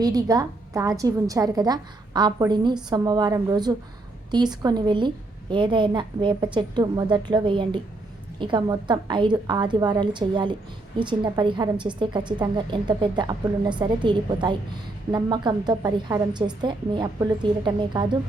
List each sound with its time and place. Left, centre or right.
0.0 s a woman's voice: centre